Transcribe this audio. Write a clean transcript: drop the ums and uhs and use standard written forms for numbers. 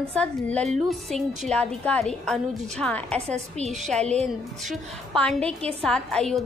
सांसद लल्लू सिंह, जिलाधिकारी अनुज झा, एसएसपी शैलेंद्र पांडे के साथ अयोध्या।